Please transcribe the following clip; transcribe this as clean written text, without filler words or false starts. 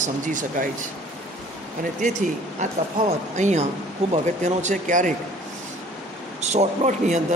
સમજી શકાય છે. અને તેથી આ તફાવત અહીંયા ખૂબ અગત્યનો છે. ક્યારેક શોર્ટ નોટની અંદર.